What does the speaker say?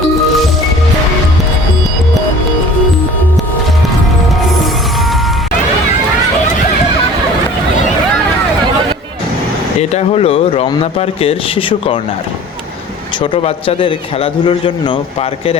এটা হলো রমনা পার্কের শিশু কর্নার। ছোট বাচ্চাদের খেলাধুলোর জন্য পার্কের।